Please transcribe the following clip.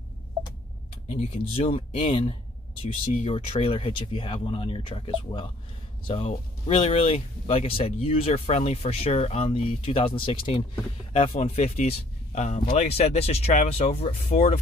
And you can zoom in to see your trailer hitch if you have one on your truck as well. So really, really, like I said, user-friendly for sure on the 2016 F-150s. But like I said, this is Travis over at Ford of